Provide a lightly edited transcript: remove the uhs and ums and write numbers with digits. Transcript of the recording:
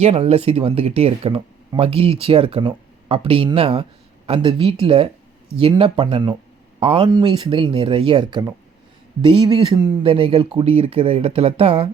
நல்ல செய்தி வந்துக்கிட்டே இருக்கணும், மகிழ்ச்சியாக இருக்கணும். அப்படின்னா அந்த வீட்டில் என்ன பண்ணணும்? ஆன்மீக சிந்தனைகள் நிறைய இருக்கணும். தெய்வீக சிந்தனைகள் குடியிருக்கிற இடத்துல தான்.